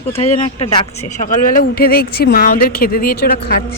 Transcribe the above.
কোথায় যেন একটা ডাকছে। সকালবেলা উঠে দেখছি মা ওদের খেতে দিয়েছে, ওরা খাচ্ছে।